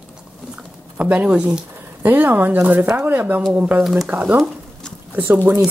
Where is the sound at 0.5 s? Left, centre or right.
Right.